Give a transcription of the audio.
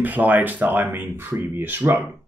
Implied that I mean previous row.